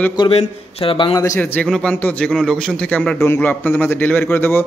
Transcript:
যোগাযোগ করবেন। সারা বাংলাদেশের যে কোনো প্রান্ত, যে কোনো লোকেশন থেকে আমরা ড্রোনগুলো আপনাদের মাঝে ডেলিভারি করে দেবো।